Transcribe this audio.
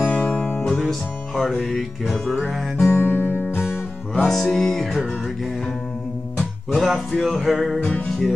Will this heartache ever end? Will I see her again? Will I feel her kiss?